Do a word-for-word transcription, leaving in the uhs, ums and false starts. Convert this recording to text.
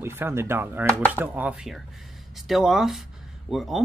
We found the dog. All right, we're still off here. Still off. We're almost.